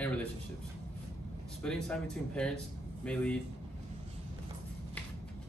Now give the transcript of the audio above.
And relationships. Splitting time between parents may lead.